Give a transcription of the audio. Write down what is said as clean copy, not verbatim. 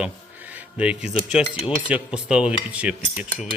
Там деякі запчасті. Ось як поставили підшипник. Якщо ви